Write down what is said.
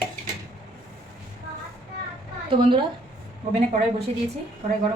তো বন্ধুরা, ওভেনে কড়াই বসিয়ে দিয়েছি, কড়াই গরম।